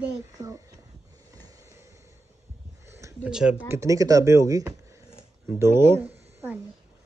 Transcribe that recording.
देखो। अच्छा, कितनी किताबें होगी? दो। पानी।